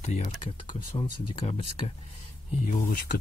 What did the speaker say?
Это яркое такое солнце декабрьское. И елочка.